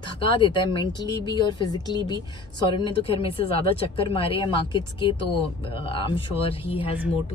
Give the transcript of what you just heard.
थका देता है मेंटली भी और फिजिकली भी। सौरभ ने तो खैर मेरे से ज़्यादा चक्कर मारे हैं मार्केट्स के, तो I am sure he has more to।